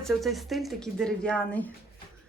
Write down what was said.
Це оцей стиль такий дерев'яний.